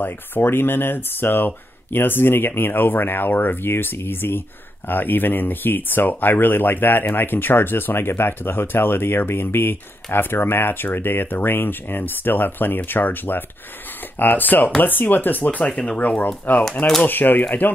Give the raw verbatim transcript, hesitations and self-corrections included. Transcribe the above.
Like forty minutes. So, you know, this is gonna get me an over an hour of use easy, uh, even in the heat. So I really like that. And I can charge this when I get back to the hotel or the Airbnb after a match or a day at the range and still have plenty of charge left. Uh, so let's see what this looks like in the real world. Oh, and I will show you. I don't